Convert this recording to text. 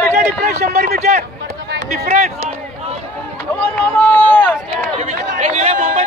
Metre difference, 100 metre difference.